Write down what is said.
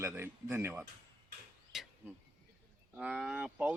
जाईल. धन्यवाद. पाऊस.